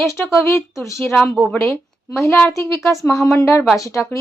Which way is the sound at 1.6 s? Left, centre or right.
Left.